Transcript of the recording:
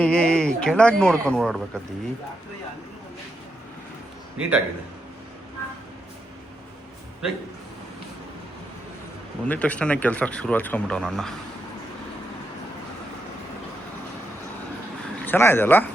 ಏ, ಕೆಳಗೆ ನೋಡ್ಕೊಂಡು ಓಡಾಡ್ಬೇಕದ್ದಿ. ನೀಟಾಗಿದೆ. ಬಂದಿದ ತಕ್ಷಣ ಕೆಲ್ಸಕ್ಕೆ ಶುರು ಹಚ್ಕೊಂಬಿಟ್ಟವ್ ನನ್ನ. ಚೆನ್ನಾಗಿದೆ ಅಲ್ಲ?